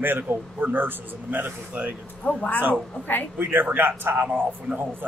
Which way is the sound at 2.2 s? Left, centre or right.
Left.